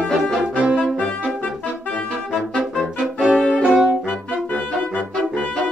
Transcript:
(no speech)